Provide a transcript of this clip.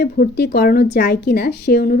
ভর্তি করানো যায় কিনা সে অনুরূপ।